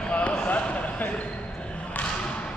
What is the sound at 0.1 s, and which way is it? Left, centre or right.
Basketball bounce, left.